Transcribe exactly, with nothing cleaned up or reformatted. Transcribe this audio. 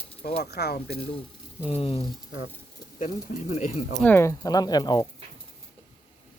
เพราะว่าข้าวมันเป็นลูก อืม ครับ แต่นั่นทำไมมันเอ็นออก เอออันนั้นแอนออก